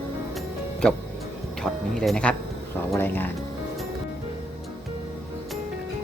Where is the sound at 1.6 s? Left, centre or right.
Centre.